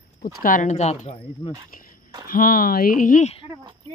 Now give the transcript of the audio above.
पुचकारण जात। हाँ, ये।